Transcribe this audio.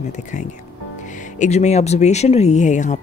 में दिखाएंगे। एक जो मेरी ऑब्जर्वेशन रही है यहाँ।